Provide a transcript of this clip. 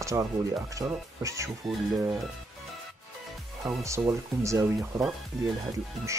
اقتربوا لي أكثر باش تشوفوا. نحاول نصور لكم زاوية أخرى ديال هاد.